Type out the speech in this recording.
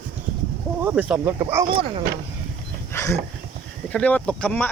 โอ้ไปซ่อมรถกับเอ้านั่นๆ เขาเรียกว่าตกธรรมะ